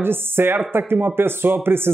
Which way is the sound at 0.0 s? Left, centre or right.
Right.